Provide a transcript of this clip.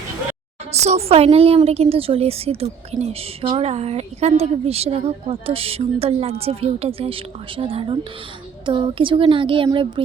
So finally আমরা কিন্তু চলে এসেছি দক্ষিণেশ্বর। আর এখান থেকে ব্রিজটা দেখো কত সুন্দর লাগছে, ভিউটা জাস্ট অসাধারণ। তো কিছুক্ষণ আগেই আমরা